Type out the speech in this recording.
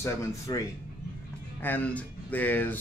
7 III. And there's